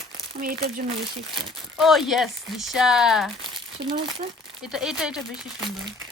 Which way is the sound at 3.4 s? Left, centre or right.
Centre.